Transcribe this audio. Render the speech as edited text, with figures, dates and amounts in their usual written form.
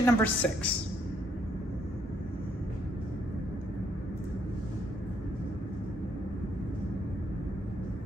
Number 6.